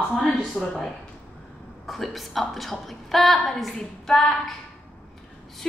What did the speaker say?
One and just sort of like clips up the top like that. That is the back.